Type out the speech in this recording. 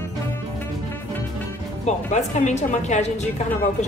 Bom, basicamente a maquiagem de carnaval que eu